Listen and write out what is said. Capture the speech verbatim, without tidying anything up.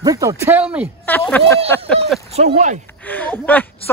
Victor, tell me. So why? So why?